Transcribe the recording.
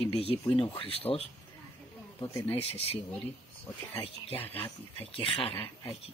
Την πηγή που είναι ο Χριστός, τότε να είσαι σίγουρη ότι θα έχει και αγάπη, θα έχει και χαρά, θα έχει.